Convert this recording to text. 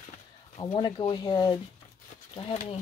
I want to go ahead. Do I have any?